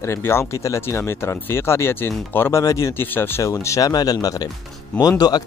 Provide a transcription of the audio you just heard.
بعمق 30 مترا في قرية قرب مدينة شفشاون شمال المغرب منذ أكثر.